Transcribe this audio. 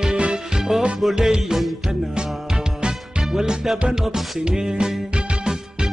Obboleeyyan tanaa wal dhaban obsinee.